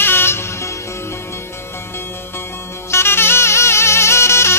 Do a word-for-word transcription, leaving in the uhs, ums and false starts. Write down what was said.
(no speech)